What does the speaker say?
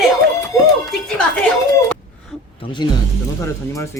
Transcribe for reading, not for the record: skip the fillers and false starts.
찍지 마세요. 당신은 변호사를 선임할 수.